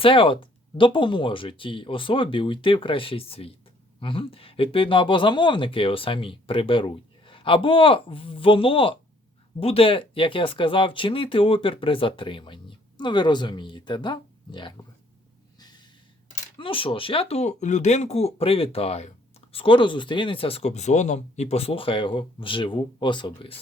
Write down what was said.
Це от допоможе тій особі уйти в кращий світ. Угу. Відповідно, або замовники його самі приберуть, або воно буде, як я сказав, чинити опір при затриманні. Ну, ви розумієте, да? Якби. Ну що ж, я ту людинку привітаю. Скоро зустрінеться з Кобзоном і послухає його вживу особисто.